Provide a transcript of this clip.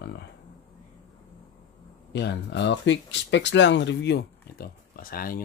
Ano. Yan. Quick specs lang, review. Ito, basahin nyo.